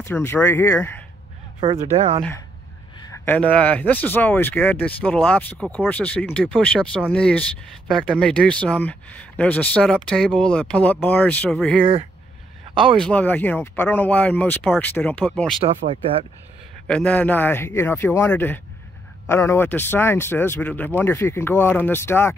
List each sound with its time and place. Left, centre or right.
0.0 s speech: centre
1.6 s speech: right
3.3 s speech: centre
11.8 s speech: right
13.0 s speech: centre
15.6 s speech: right
16.8 s speech: centre